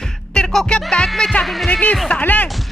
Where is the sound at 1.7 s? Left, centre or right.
Left.